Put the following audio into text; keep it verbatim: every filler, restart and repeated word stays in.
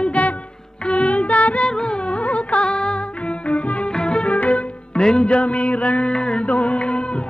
சுந்தர ரூபா. நெஞ்சமிரண்டும்.